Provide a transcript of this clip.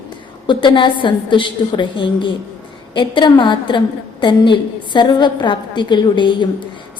ഉത്തനാ സന്തുഷ്ട രഹേംഗെ. എത്രമാത്രം തന്നിൽ സർവപ്രാപ്തികളുടെയും